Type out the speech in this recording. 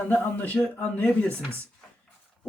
Da anlayabilirsiniz.